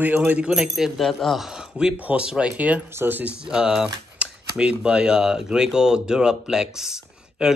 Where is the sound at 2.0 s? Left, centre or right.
Right.